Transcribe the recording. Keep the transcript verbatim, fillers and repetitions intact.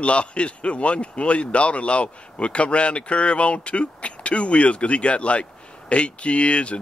One, one his daughter-in-law would come around the curve on two two wheels because he got like eight kids and.